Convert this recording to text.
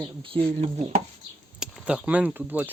Б'є любу. Так, у мене тут два.